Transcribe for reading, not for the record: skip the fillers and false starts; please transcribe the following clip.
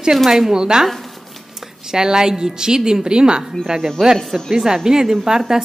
Cel mai mult, da? Și l-ai ghicit din prima, într-adevăr, surpriza vine din partea.